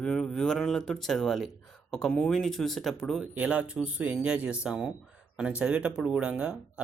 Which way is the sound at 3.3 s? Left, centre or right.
Centre.